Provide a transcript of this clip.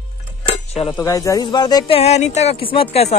चलो तो गाइस इस बार देखते हैं अनीता का किस्मत कैसा।